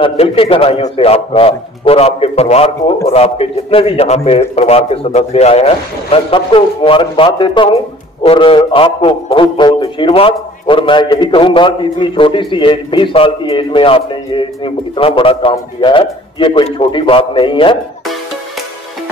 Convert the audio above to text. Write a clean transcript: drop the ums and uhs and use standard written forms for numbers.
दिल की गहराइयों से आपका और आपके परिवार को और आपके जितने भी यहाँ पे परिवार के सदस्य आए हैं, मैं सबको मुबारकबाद देता हूँ और आपको बहुत बहुत आशीर्वाद। और मैं यही कहूंगा कि इतनी छोटी सी एज, 20 साल की एज में आपने ये इतना बड़ा काम किया है, ये कोई छोटी बात नहीं है।